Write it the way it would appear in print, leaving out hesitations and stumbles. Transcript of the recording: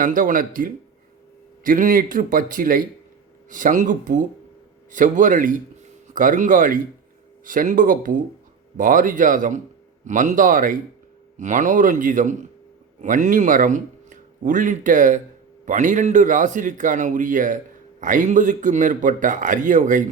நந்தவனத்தில் திருநீற்று பச்சிலை, சங்குப்பூ, செவ்வரளி, கருங்காலி, செண்பகப்பூ, பாரிஜாதம், மந்தாரை, மனோரஞ்சிதம், வன்னிமரம் உள்ளிட்ட 12 ராசிகளுக்கான உரிய 50க்கும் மேற்பட்ட அரிய வகை